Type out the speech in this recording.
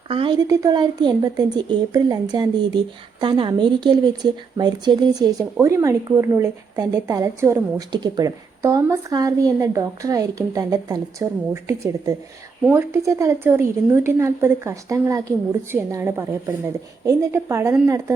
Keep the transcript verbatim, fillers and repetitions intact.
ആയിരത്തി തൊള്ളായിരത്തി എൺപത്തഞ്ച് ഏപ്രിൽ അഞ്ചാം തീയതി താൻ അമേരിക്കയിൽ വെച്ച് മരിച്ചതിന് ശേഷം ഒരു മണിക്കൂറിനുള്ളിൽ തന്റെ തലച്ചോറ് മോഷ്ടിക്കപ്പെടും. തോമസ് ഹാർവി എന്ന ഡോക്ടറായിരിക്കും തന്റെ തലച്ചോറ് മോഷ്ടിച്ചെടുത്തത്. മോഷ്ടിച്ച തലച്ചോറ് ഇരുന്നൂറ്റി നാൽപ്പത് കഷ്ണങ്ങളാക്കി മുറിച്ചു എന്നാണ് പറയപ്പെടുന്നത്. എന്നിട്ട് പഠനം നടത്തുന്ന.